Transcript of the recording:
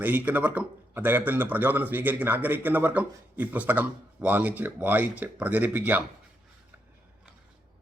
സ്നേഹിക്കുന്നവർക്കും അദ്ദേഹത്തിൽ നിന്ന് പ്രചോദനം സ്വീകരിക്കാൻ ആഗ്രഹിക്കുന്നവർക്കും ഈ പുസ്തകം വാങ്ങിച്ച് വായിച്ച് പ്രചരിപ്പിക്കാം.